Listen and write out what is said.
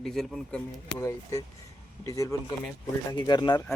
Diesel पण कमी आहे बघा, इथे डिझेल पण कमी आहे. फुल टाकी करणार.